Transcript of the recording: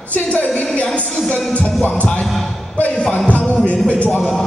现在林良实跟陈广才被反贪污委员会抓了。